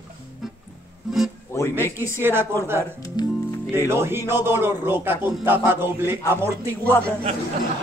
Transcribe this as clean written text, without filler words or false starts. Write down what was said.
Hoy me quisiera acordar de los inodoros roca con tapa doble amortiguada.